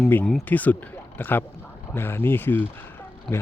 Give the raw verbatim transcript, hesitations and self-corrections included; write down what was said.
หมิงที่สุดนะครับนะนี่คือ